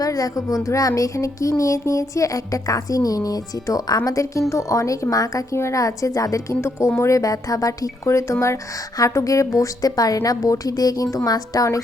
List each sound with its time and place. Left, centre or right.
0.0 s speech: left